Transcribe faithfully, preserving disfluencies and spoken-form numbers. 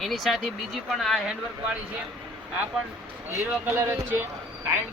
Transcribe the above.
એની સાથે બીજી પણ આ હેન્ડવર્ક વાળી છે. આ પણ લીલો કલર જ છે, કારણ.